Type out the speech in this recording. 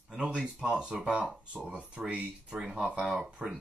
And all these parts are about sort of a 3.5 hour print.